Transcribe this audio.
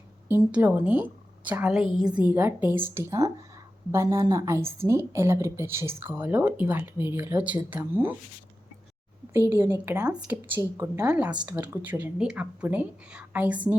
ఇంట్లోనే చాలా ఈజీగా టేస్టీగా బనానా ఐస్ని ఎలా ప్రిపేర్ చేసుకోవాలో ఇవాళ వీడియోలో చూద్దాము. వీడియోని ఇక్కడ స్కిప్ చేయకుండా లాస్ట్ వరకు చూడండి, అప్పుడే ఐస్ని.